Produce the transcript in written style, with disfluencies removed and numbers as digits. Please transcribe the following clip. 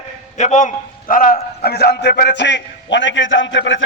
এবং তারা, আমি জানতে পেরেছি, অনেকেই জানতে পেরেছে।